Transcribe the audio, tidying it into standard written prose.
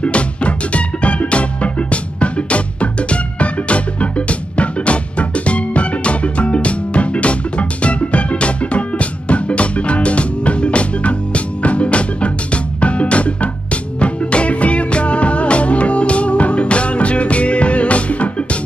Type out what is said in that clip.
If you got none to give.